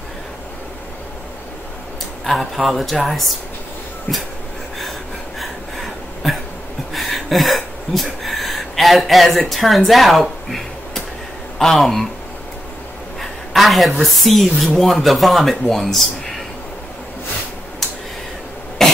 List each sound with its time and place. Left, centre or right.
2.2 s a woman's voice: centre
5.4 s a sound: centre
6.9 s speech: centre
13.5 s a woman's voice: centre
18.8 s cough: centre